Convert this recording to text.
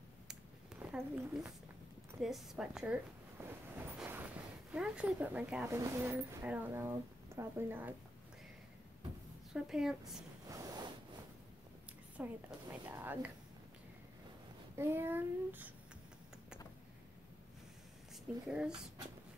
I have this sweatshirt. I actually put my cap in here. I don't know. Probably not. Sweatpants. Sorry, that was my dog. And sneakers.